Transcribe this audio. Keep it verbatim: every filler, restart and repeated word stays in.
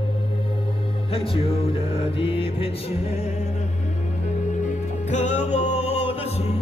恒久的地平线，可我的心。